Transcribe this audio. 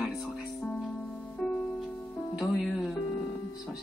えるそうです。どういうその。